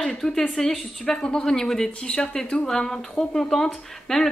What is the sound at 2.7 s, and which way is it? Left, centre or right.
Speech, centre.